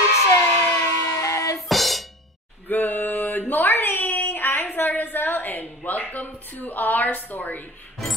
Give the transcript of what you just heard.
Good morning! I'm Roselle and welcome to our story.